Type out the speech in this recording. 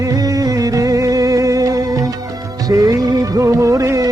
রে, সেই ভ্রমরে।